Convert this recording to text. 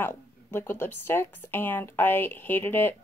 liquid lipsticks, and I hated it.